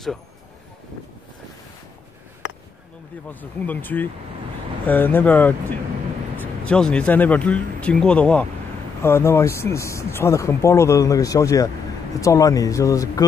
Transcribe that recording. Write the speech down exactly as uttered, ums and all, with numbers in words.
是。那个地方是红灯区，呃，那边只要是你在那边经过的话，呃，那么是穿的很暴露的那个小姐招揽你，就是各。